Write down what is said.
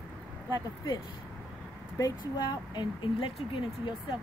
Like a fish. Bait you out and let you get into yourself.